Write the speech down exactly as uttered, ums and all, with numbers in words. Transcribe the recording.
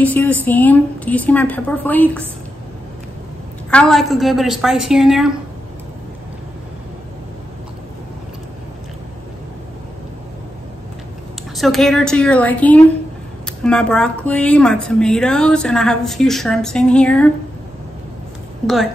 You see the steam? Do you see my pepper flakes? I like a good bit of spice here and there. So cater to your liking. My broccoli, my tomatoes, and I have a few shrimps in here. Good.